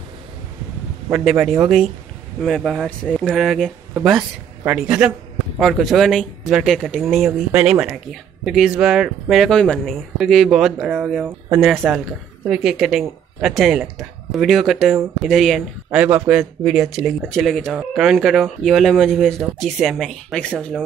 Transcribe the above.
Birthday party हो गई, मैं बाहर से घर आ गया, तो बस पार्टी ख़त्म और कुछ हुआ नहीं। इस बार केक कटिंग नहीं होगी, मैंने मना किया क्योंकि इस बार मेरा कोई मन नहीं है, क्योंकि बहुत बड़ा हो गया हूँ, 15 साल का, तो केक कटिंग अच्छा नहीं लगता। वीडियो करते हूँ इधर ही and. I hope आपको वीडियो अच्छी लगी तो कमेंट करो, ये वाला मुझे भेज दो जिसे मैं लाइक समझ लूँगा।